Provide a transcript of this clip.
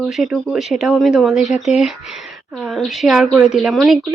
সেটাও আমি তোমাদের সাথে শেয়ার করে দিলাম। অনেকগুলো।